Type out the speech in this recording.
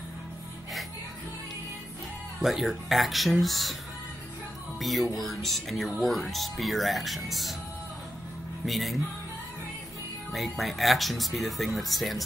Let your actions be your words, and your words be your actions. Meaning, make my actions be the thing that stands